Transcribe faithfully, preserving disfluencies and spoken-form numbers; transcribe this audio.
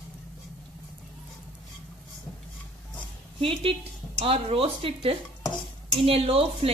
Heat it or roast it in a low flame.